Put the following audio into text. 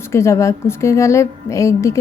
কুচকে যাবে, আর কুচকে গেলে একদিকে।